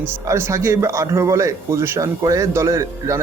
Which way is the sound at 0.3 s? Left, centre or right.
Right.